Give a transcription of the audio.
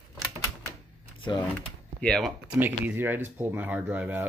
So yeah, to make it easier, I just pulled my hard drive out.